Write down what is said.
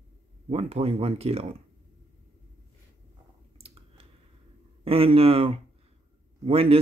1.1 kilo. And when this